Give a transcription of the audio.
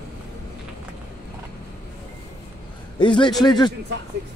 He's literally just...